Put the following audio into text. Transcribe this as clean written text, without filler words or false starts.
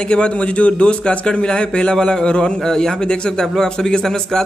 के बाद मुझे जो दो स्क्रैच कार्ड मिला है, पहला वाला रॉन यहाँ पे देख सकते हैं आप लोग, आप सभी के सामने स्क्रैच।